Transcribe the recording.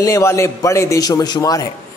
वाले बड़े देशों में शुमार है।